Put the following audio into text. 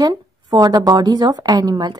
For the bodies of animals.